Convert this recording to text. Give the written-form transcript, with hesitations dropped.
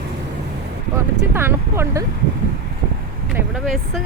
കുറച്ച് തണുപ്പുണ്ട്. ഇവിടെ ബസ്.